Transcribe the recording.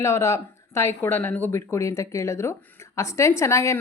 ಅವರ ತಾಯಿ ಕೂಡ ನನಗೂ ಬಿಟ್ಕೊಡಿ ಅಂತ ಕೇಳಿದ್ರು. ಅಷ್ಟೇನು ಚೆನ್ನಾಗೇನು.